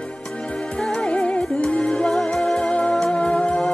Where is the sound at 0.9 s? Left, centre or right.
Centre.